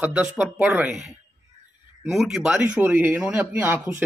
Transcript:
पर पड़ रहे हैं, नूर की बारिश हो रही है, इन्होंने अपनी आंखों से।